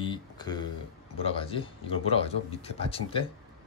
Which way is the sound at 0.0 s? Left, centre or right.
Centre.